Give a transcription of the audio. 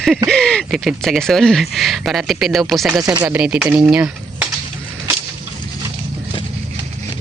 Tipid sa gasol. Para tipid daw po sa gasol, sabi ni Tito ninyo.